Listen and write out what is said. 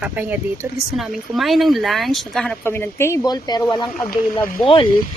Papahinga dito. Gusto namin kumain ng lunch. Naghahanap kami ng table pero walang available.